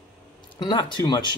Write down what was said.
Not too much.